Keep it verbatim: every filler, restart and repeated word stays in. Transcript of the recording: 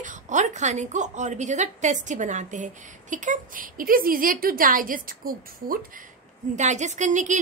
और खाने को और भी ज़्यादा टेस्टी बनाते हैं, ठीक है। It is easier to digest cooked food. Digest करने के।